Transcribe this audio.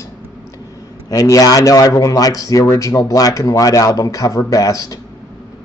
And yeah, I know everyone likes the original black and white album cover best.